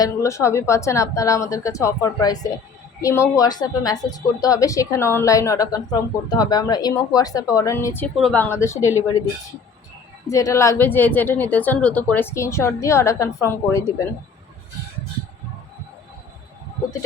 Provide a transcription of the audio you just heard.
ডিজাইনগুলো সবই পাচ্ছেন আপনারা আমাদের কাছে অফার প্রাইসে। ইমো হোয়াটসঅ্যাপে মেসেজ করতে হবে, সেখানে online order confirm করতে হবে। আমরা ইমো হোয়াটসঅ্যাপে অর্ডার নিচ্ছি, পুরো বাংলাদেশে ডেলিভারি দিচ্ছি। যেটা লাগবে, যে যেটা নিতে চান দ্রুত করে স্ক্রিনশট দিয়ে অর্ডার কনফার্ম করে দিবেন। প্রতিটা।